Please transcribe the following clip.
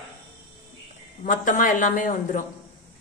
மொத்தமாக எல்லாமே வந்துடும்.